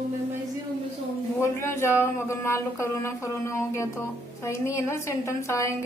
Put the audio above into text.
मैं इसी रूम में सोऊंगी। बोल रही हूँ जाओ, अगर मान लो कोरोना फरोना हो गया तो सही नहीं है ना, सिम्टम्स आएंगे।